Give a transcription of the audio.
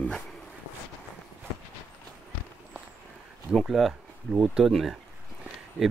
Donc là, l'automne est